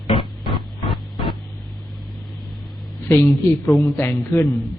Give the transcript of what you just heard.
สิ่งที่ปรุงแต่งขึ้น